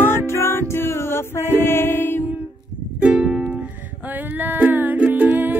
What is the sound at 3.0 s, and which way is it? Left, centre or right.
Music, centre.